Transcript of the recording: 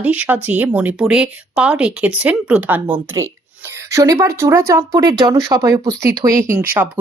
সাজিয়ে মণিপুরে পা রেখেছেন প্রধানমন্ত্রী। শনিবার চূড়াচাঁদপুরের জনসভায় উপস্থিত হয়ে হিংসা।